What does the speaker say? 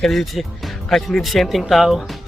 Kahit hindi disenteng tao.